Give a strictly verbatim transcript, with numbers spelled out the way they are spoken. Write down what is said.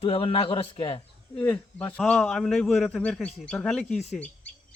তুই আবার না করস কে? এ বাস, হ, আমি নই বইরাতে মের খাইছি। তোর গালে কি হইছে?